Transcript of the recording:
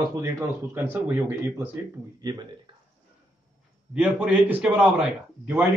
Transpose A transpose cancel, वही हो गया ए प्लस ए 2, ये मैंने लिखा। देयरफॉर ए किसके बराबर आएगा? डिवाइडिंग।